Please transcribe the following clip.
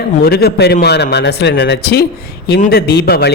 முருகப்பெருமான மனசுல நினைச்சு இந்த தீப.